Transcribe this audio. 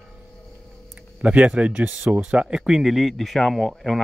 La pietra è gessosa e quindi lì, diciamo, è una